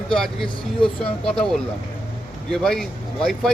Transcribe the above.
তো আজকে সিইওর সঙ্গে কথা বললাম যে ভাই ওয়াইফাই।